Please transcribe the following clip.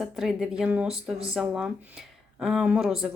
3,90 взяла. Морозиво.